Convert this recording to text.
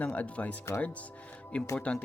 Ng advice cards. Importante.